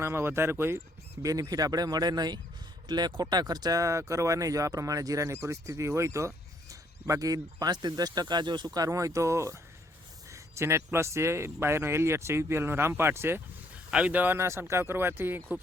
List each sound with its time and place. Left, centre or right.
0.0 s speech: right
1.2 s speech: right
2.8 s speech: right
13.9 s speech: centre
14.3 s speech: right